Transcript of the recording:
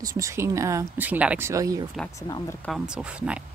Dus misschien laat ik ze wel hier of laat ik ze aan de andere kant. Of nou ja.